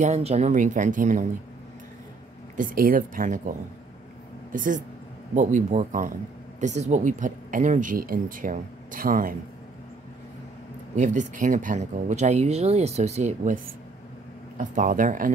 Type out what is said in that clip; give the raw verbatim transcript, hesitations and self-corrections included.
Again, general reading for entertainment only. This Eight of Pentacles. This is what we work on. This is what we put energy into. Time. We have this King of Pentacles, which I usually associate with a father.